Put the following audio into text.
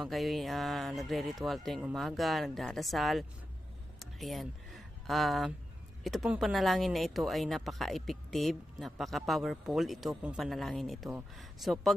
Kayo nagre-ritual tuwing umaga, nagdarasal. Ayan. Ito pong panalangin na ito ay napaka-effective, napaka-powerful ito pong panalangin ito. So, pag